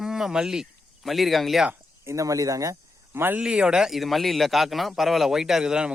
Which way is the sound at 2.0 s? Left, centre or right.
Right.